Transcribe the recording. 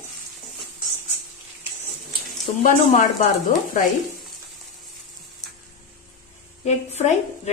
ತುಂಬಾನು ಮಾಡಬಾರ್ದು fry. Egg fry.